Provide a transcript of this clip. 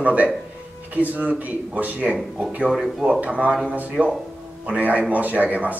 ので、引き続きご支援、ご協力を賜りますようお願い申し上げます。